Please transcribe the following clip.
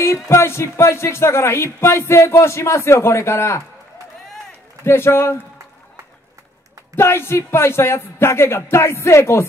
いっぱい失敗してきたから、いっぱい成功しますよ、これから。でしょ？大失敗したやつだけが大成功。